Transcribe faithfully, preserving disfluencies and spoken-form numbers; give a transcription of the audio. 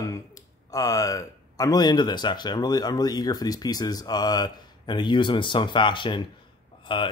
Uh, I'm really into this, actually. I'm really, I'm really eager for these pieces uh, and to use them in some fashion. Uh,